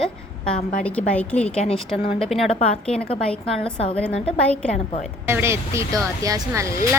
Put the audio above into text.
അമ്പാടിക്ക് ബൈക്കിലിരിക്കാൻ ഇഷ്ടം കൊണ്ട് പിന്നെ അവിടെ പാർക്ക് ചെയ്യാനൊക്കെ ബൈക്കാനുള്ള സൗകര്യം കൊണ്ട് ബൈക്കിലാണ് പോയത്. ഇവിടെ എത്തിയിട്ടോ. അത്യാവശ്യം നല്ല